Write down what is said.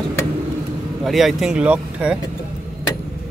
गाड़ी I think locked है।